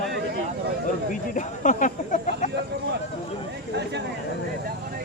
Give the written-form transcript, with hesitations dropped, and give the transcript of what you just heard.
ওর বিজিটা।